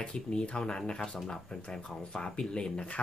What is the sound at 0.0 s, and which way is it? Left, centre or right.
Speech, left.